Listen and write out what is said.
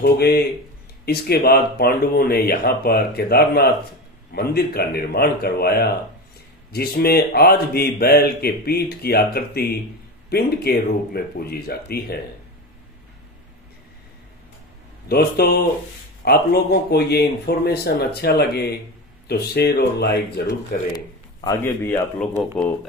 हो गए। इसके बाद पांडवों ने यहाँ पर केदारनाथ मंदिर का निर्माण करवाया, जिसमें आज भी बैल के पीठ की आकृति पिंड के रूप में पूजी जाती है। दोस्तों, आप लोगों को ये इंफॉर्मेशन अच्छा लगे तो शेयर और लाइक जरूर करें। आगे भी आप लोगों को।